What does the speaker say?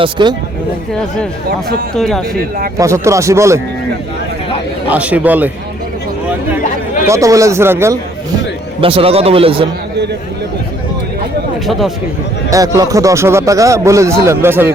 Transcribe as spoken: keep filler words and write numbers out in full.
আজকে? পঁচাত্তর আশি। পঁচাত্তর আশি বলে, আশি বলে। কত বলে দিচ্ছেন আঙ্কেল? বেচাটা কত বলে দিচ্ছেন? একশো দশ কেজি। এক লক্ষ দশ হাজার টাকা বলে দিয়েছিলেন বেচা।